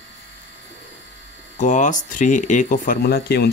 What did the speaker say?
Cos 3a को formula के हुन्छ?